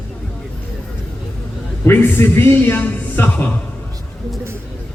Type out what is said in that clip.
When civilians suffer.